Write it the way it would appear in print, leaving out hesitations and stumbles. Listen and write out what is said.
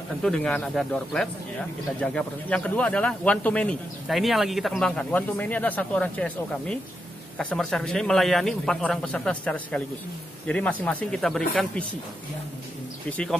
Tentu dengan ada doorplate, ya, kita jaga. Yang kedua adalah one to many. Nah, ini yang lagi kita kembangkan. One to many adalah satu orang CSO kami, customer service ini melayani 4 orang peserta secara sekaligus. Jadi masing-masing kita berikan PC. PC.